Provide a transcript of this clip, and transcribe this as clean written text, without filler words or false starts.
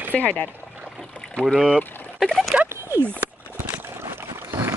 Say hi, Dad. What up? Look at the duckies.